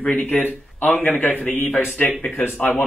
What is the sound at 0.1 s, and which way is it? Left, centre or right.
Speech, left.